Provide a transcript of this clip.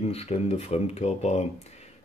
Gegenstände, Fremdkörper.